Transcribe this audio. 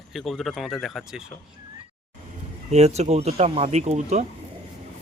এই কবুতরটা তোমাদের দেখাচ্ছি এসব। এই হচ্ছে কবুতরটা, মাদি কবুতর।